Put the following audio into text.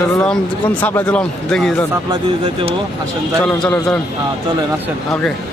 Loan, কোন supply দিলাম দেখি। সাপ্লাই দিয়ে যাইতে হবো, আসেন যাই। চলেন চলেন চলেন। হ্যাঁ, চলেন আসেন। ওকে।